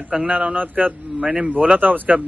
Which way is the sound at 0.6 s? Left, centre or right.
Right.